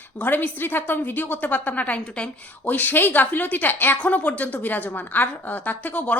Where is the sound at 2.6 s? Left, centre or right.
Left.